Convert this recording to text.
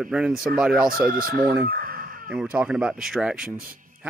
Ran into somebody also this morning, and we were talking about distractions.